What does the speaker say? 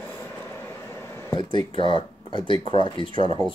I think Crocky's trying to hold